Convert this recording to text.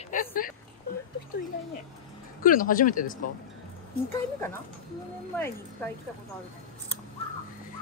ほんと人いないね。来るの初めてですか？ 2回目かな。数年前に1回来たことある。